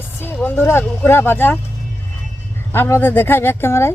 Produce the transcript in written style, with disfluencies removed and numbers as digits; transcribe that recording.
বন্ধুরা উখড়া বাজার আপনাদের দেখাই ব্যাক ক্যামেরায়।